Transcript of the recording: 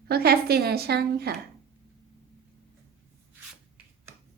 Procrastination ค่ะ